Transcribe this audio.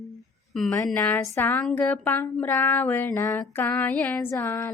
मना सांग पाम रावणा काय झाला.